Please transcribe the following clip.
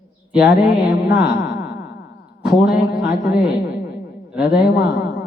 ત્યારે એમના ખૂણે ખાંચરે હૃદયમાં.